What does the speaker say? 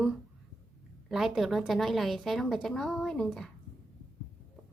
หลายเติบแล้วจ้ะเนาะ อีหล่าใส่ลงไปจักหน้อยหนึ่งจ้ะ